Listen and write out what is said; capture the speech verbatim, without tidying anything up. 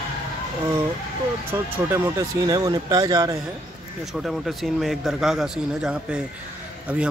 तो छो, छोटे मोटे सीन है वो निपटाए जा रहे हैं। ये छोटे मोटे सीन में एक दरगाह का सीन है जहाँ पे अभी हम।